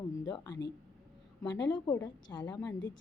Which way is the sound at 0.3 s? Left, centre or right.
Centre.